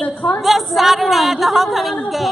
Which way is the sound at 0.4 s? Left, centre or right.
Centre.